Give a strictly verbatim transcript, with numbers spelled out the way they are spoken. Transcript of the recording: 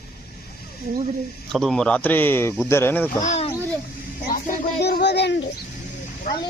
ಅದು ಮ- ರಾತ್ರಿ ಗುದ್ದಾರ ಏನು ಇದಕ್ಕೆ? ಗೊತ್ತಿರ್ಬೋದೇನ್ರಿ.